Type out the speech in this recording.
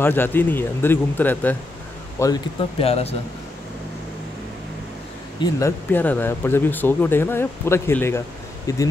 बाहर जाती ही नहीं है, अंदर ही घूमता रहता है। और ये कितना प्यारा सा ये लग प्यारा रहा है, पर जब ये सो के उठेगा ना ये पूरा खेलेगा। ये दिन।